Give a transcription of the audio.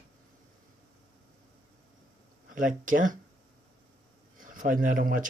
Lekkie. Fajny aromacie.